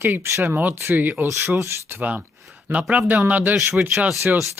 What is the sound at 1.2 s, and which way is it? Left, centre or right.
Speech, right.